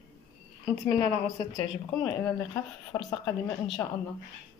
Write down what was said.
نتمنى la recette تعجبكم، وإلى اللقاء في فرصة قادمة ان شاء الله.